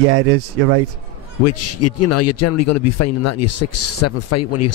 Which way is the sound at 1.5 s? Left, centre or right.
Left.